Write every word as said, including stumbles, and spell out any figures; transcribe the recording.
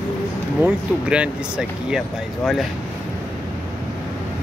Muito grande isso aqui, rapaz, olha.